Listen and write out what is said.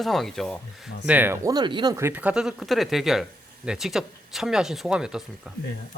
상황이죠. 네, 맞습니다. 네, 오늘 이런 그래픽카드들의 대결, 네, 직접 참여하신 소감이 어떻습니까? 네,